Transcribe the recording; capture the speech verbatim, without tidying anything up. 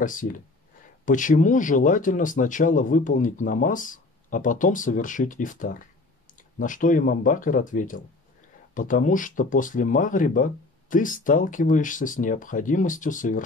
Спросили, почему желательно сначала выполнить намаз, а потом совершить ифтар? На что имам Бакир ответил: потому что после магриба ты сталкиваешься с необходимостью совершить.